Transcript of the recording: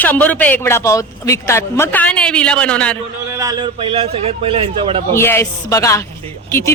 100 रुपये एक वडापाव विकतात, मग काय नाही विला बनवणार? लोणावळ्याला आल्यावर पहिला, सगळ्यात पहिला यांचा वडापाव. येस, बघा किती.